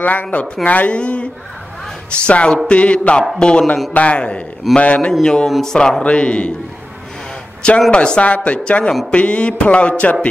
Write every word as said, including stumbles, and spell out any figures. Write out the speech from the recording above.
ឡើងនៅថ្ងៃសៅរ៍ទីដប់បួននឹងដែរ មែនទេញោមស្រស់រី? ចឹងដោយសារតែចាញ់អំពីផ្លូវចិត្ត។